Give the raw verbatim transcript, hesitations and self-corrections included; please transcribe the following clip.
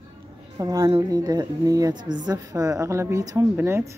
طبعا وليدات بنيات بزاف، اغلبيتهم بنات.